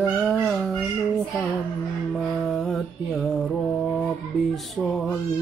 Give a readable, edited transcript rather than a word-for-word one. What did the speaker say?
Muhammad ya Rabbi sholli.